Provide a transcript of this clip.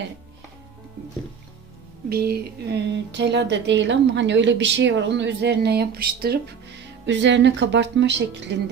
Bir tela da değil ama hani öyle bir şey var, onu üzerine yapıştırıp üzerine kabartma şeklinde.